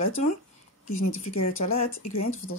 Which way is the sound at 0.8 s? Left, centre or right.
Left.